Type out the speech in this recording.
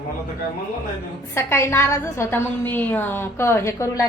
मला तर काय म्हणलं नाही तो. सकाळी नाराजच होता. मग मी हे करू लाग.